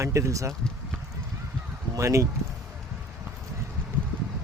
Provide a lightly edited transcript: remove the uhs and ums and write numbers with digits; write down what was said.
అంటే తెలుసా? మనీ.